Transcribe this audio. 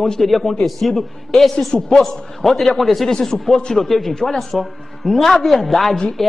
Onde teria acontecido esse suposto tiroteio, gente? Olha só. Na verdade, é